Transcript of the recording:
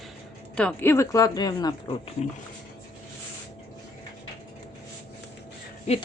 Так, і викладуємо на противень. І